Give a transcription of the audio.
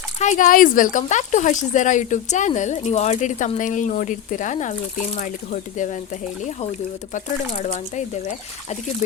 Hi guys, welcome back to Harshizara YouTube channel. ನೀವು already ತಮ್ಮನೇಲಿ ನೋಡಿರ್ತೀರಾ ನಾವು ಇವತ್ತು ಏನು ಮಾಡಲಿಕ್ಕೆ ಹೊರಟಿದ್ದೇವೆ ಅಂತ ಹೇಳಿ. ಹೌದು, ಇವತ್ತು ಪತ್ರೊಡೆ ಮಾಡುವ ಅಂತ ಇದ್ದೇವೆ. ಅದಕ್ಕೆ.